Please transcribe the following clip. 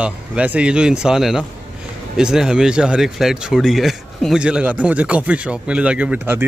वैसे ये जो इंसान है ना, इसने हमेशा हर एक फ़्लाइट छोड़ी है। मुझे लगा था मुझे कॉफ़ी शॉप में ले जाके बिठा दिया।